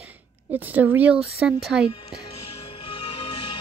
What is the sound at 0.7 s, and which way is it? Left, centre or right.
Speech, centre.